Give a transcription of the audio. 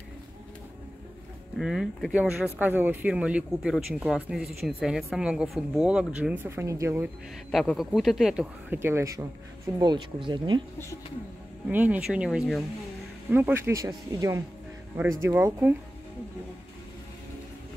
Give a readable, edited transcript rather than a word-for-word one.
Как я уже рассказывала, фирма Ли Купер очень классная, здесь очень ценится. Много футболок, джинсов они делают. Так, а какую-то ты эту хотела еще футболочку взять, не? Не, ничего не возьмем. Ну, пошли сейчас, идем в раздевалку.